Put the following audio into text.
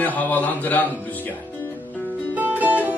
Havalandıran rüzgar.